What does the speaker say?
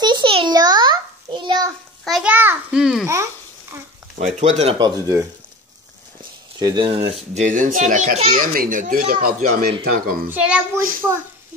Si c'est là et là. Regarde. Hein? Ouais, toi, t'en as perdu deux. Jaden, c'est la quatrième, mais il y en a deux de perdus en même temps, comme. Je la bouge pas.